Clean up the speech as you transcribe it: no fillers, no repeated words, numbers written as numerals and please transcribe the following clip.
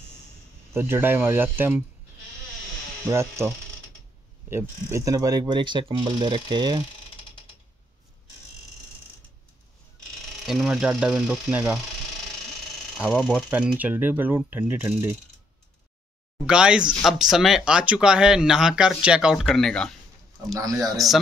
तो जुड़ाई मर जाते हम रात तो। ये इतने बारीक बारीक से कंबल दे रखे हैं, इनमें ज़्यादा भी रुकने का। हवा बहुत पैनी चल रही है, बिल्कुल ठंडी ठंडी। गाइस अब समय आ चुका है नहाकर चेकआउट करने का। अब नहाने जा रहे हैं।